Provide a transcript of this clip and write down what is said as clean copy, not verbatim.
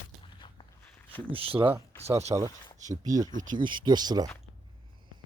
Şu 3 sıra salçalık. Şu 1, 2, 3, 4 sıra.